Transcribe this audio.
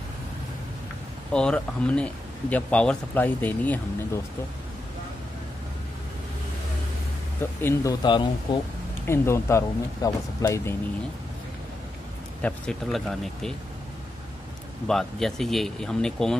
और हमने जब पावर सप्लाई देनी है हमने दोस्तों, तो इन दो तारों को, इन दो तारों में पावर सप्लाई देनी है कैपेसिटर लगाने के बाद। जैसे ये हमने कॉमन।